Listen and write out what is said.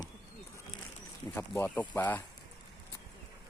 นี่ครับบ่อตกปลา